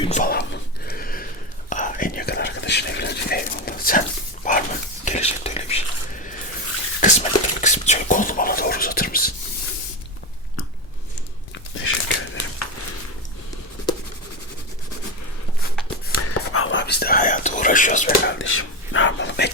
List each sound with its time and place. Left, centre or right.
0.0 s a sound: left
1.7 s whispering: left
4.4 s dog: left
5.0 s whispering: centre
7.0 s a sound: centre
11.8 s a sound: left
13.9 s writing: centre
16.1 s whispering: left
18.3 s whispering: left